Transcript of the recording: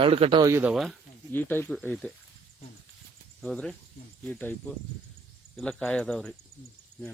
ಎರಡು ಕಟಾವ್ ಆಗಿದಾವ. ಈ ಟೈಪ್ ಐತೆ, ಹೌದ್ರಿ? ಈ ಟೈಪು ಎಲ್ಲ ಕಾಯಿ ಅದಾವ್ರಿ.